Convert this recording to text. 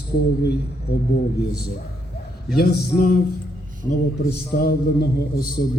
Військовий обов'язок. Я знав новоприставленого особисто.